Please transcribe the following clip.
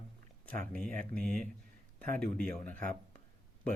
ฉากนี้ act นี้ ถ้าเดี่ยวๆนะครับ